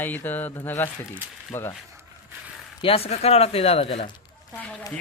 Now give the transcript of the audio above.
इथं धनग असते ती बघा. हे असं का करावं लागतंय दादा त्याला?